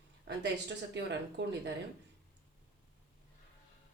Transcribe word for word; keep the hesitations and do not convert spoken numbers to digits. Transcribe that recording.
ಅಂತ ಎಷ್ಟೋ ಸತಿ ಅವ್ರು ಅಂದ್ಕೊಂಡಿದ್ದಾರೆ.